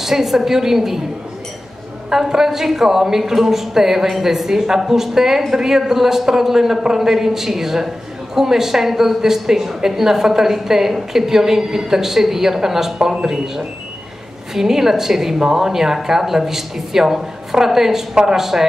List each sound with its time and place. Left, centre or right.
0.0 s a woman's voice: centre
2.0 s a woman's voice: centre